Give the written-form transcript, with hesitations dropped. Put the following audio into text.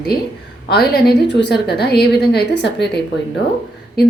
Oil అనేది చూసారు కదా ఏ విధంగా అయితే సపరేట్ అయిపోయిందో.